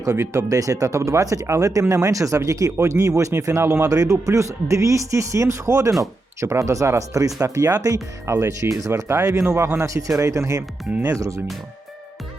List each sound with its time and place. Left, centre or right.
0.0 s speech: right
3.8 s speech: right
8.9 s speech: right